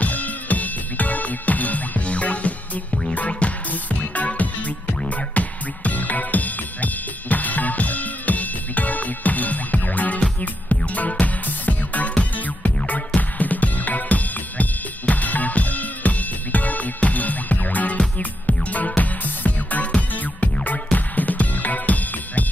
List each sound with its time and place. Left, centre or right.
0.0 s music: left
2.9 s music: centre
3.2 s music: left